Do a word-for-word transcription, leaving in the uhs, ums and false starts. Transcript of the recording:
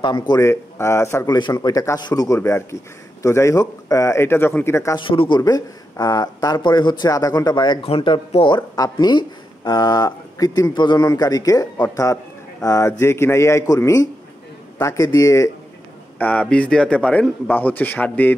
Pump করে circulation ওইটা কাজ শুরু করবে আর কি। তো যাই হোক, এটা যখন কিনা কাজ শুরু করবে, তারপরে হচ্ছে আধা ঘন্টা বা এক ঘন্টার পর আপনি কৃত্রিম প্রজননকারীকে, অর্থাৎ যে কিনা এআই কর্মী, তাকে দিয়ে বীজ দেওয়াতে পারেন বা হচ্ছে সার দিয়ে।